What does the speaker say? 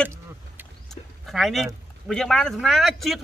ថ្ងៃនេះបើយើងបានសំណាងជាតិ។